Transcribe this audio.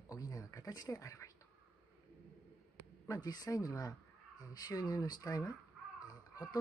補う形でアルバイト。実際には収入の主体はほと